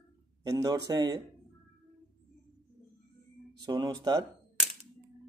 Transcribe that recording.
इंदौर से हैं ये सोनू उस्ताद।